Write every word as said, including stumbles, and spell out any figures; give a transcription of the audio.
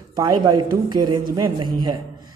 Pi by two के range में नहीं है।